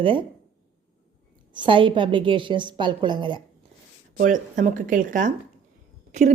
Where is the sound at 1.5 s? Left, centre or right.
Centre.